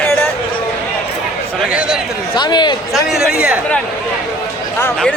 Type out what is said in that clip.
சாமி. சாமி, இதுல வைங்க.